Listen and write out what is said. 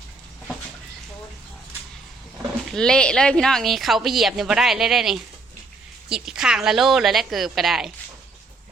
เละเลยพี่น้องนี่ เขาไปเหยียบนี่บ่ได้เลยได้นี่ กิข้างละโลเลยและเกิบก็ได้